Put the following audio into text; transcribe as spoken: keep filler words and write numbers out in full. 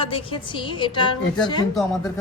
দেখেছি এটার এটার কিন্তু আমাদের।